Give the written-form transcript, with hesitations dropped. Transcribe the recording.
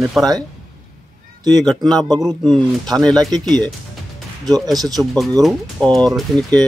पर आए तो ये घटना बगरू थाने इलाके की है, जो SHO Bagru और इनके